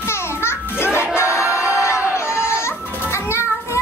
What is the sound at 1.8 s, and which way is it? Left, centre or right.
Music, left.